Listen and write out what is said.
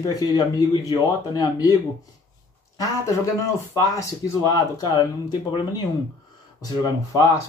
Aquele amigo idiota, né, amigo? Ah, tá jogando no fácil, que zoado. Cara, não tem problema nenhum você jogar no fácil.